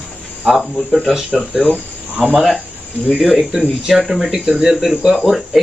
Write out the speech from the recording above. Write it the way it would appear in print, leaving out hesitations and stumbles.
आप मुझ पर ट्रस्ट करते हो। हमारा वीडियो एक तो नीचे ऑटोमेटिक चलते चलते रुका और एक।